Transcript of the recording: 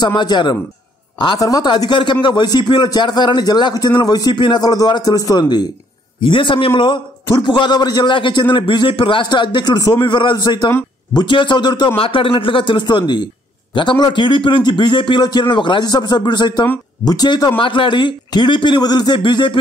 సమాచారం. ఆ తర్వాత అధికారికంగా వైసీపీలో చేరతారని జిల్లాకు చెందిన వైసీపీ నేతల ద్వారా తెలుస్తోంది. ఇదే సమయంలో తూర్పుగోదావరి జిల్లాకే చెందిన బీజేపీ రాష్ట్ర అధ్యక్షుడు సోము వీర్రాజు సైతం బుచ్చయ్య చౌదరితో మాట్లాడినట్లుగా తెలుస్తోంది. గతంలో టీడీపీ నుంచి బీజేపీలో చేరిన ఒక రాజ్యసభ సభ్యుడు సైతం బుచ్చయ్యతో మాట్లాడి టీడీపీని వదిలితే బీజేపీ